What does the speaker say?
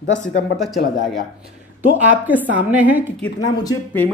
10 सितंबर तक चला जाएगा। तो आपके सामने है कि कितना मुझे पेमेंट।